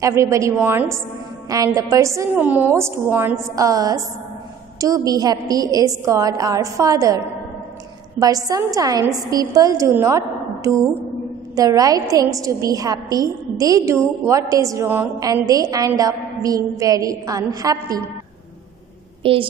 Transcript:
Everybody wants, and the person who most wants us to be happy is God our Father. But sometimes people do not do the right things to be happy. They do what is wrong and they end up being very unhappy. Page